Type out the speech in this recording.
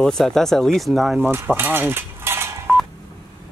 What's that? That's at least 9 months behind.